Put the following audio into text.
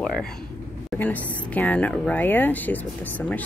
We're gonna scan Raya. She's with the summer